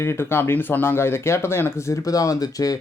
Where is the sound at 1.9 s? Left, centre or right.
Left.